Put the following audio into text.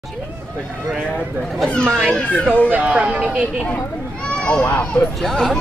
The crab that It was mine. He stole it from me. Oh, wow. Good job.